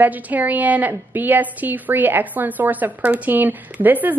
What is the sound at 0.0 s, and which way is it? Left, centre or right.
A woman's voice, right.